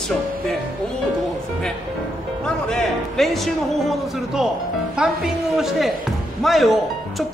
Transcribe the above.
しょって思うと思うんですよね。なので練習の方法とすると、パンピングをして前をちょっと。